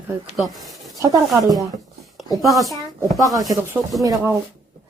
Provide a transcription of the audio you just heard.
그거 설탕가루야. 오빠가 계속 소금이라고 하고.